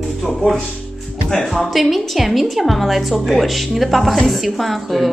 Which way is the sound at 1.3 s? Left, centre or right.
Centre.